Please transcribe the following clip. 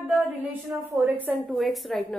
The relation of 4x and 2x right now.